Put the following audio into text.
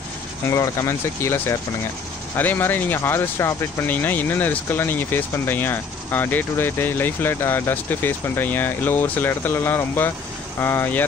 உங்களோட கமெண்ட்ஸை கீழே ஷேர் பண்ணுங்கள். அதே மாதிரி நீங்கள் ஹார்வெஸ்டர் ஆப்ரேட் பண்ணிங்கன்னா என்னென்ன ரிஸ்க்கெல்லாம் நீங்கள் ஃபேஸ் பண்ணுறீங்க, day to day லைஃப்பில் டஸ்ட்டு ஃபேஸ் பண்ணுறீங்க, இல்லை ஒரு சில இடத்துலலாம் ரொம்ப ஏர்.